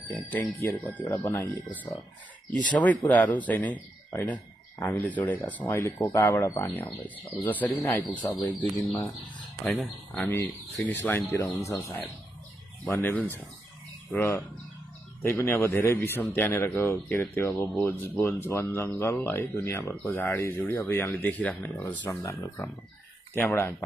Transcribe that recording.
त्यहाँ ट्याङ्कीहरू कतिवटा बनाइएको छ। यी सबै कुराहरू चाहिँ नै होइन हामीले जोडेका छौँ। अहिले कोकाबाट पानी आउँदैछ, अब जसरी पनि आइपुग्छ, अब एक दुई दिनमा होइन हामी फिनिस लाइनतिर हुन्छ सायद भन्ने पनि छ। र त्यही पनि अब धेरै विषम त्यहाँनिरको के अरे त्यो अब वन जङ्गल है, दुनियाँभरको झाडी झुडी अब यहाँले देखिराख्ने भएको छ श्रमदानको क्रममा। त्यहाँबाट हामी।